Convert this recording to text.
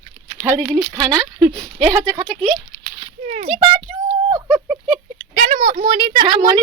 Healthy জিনিস খায় না। এ হচ্ছে খাচ্ছে কি? চিপাচু। কেন মনি তো হ্যাঁ, মনি।